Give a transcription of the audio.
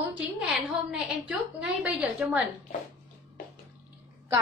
49.000, hôm nay em chốt ngay bây giờ cho mình.